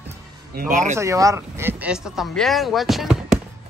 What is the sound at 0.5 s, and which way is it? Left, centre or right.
Speech, right.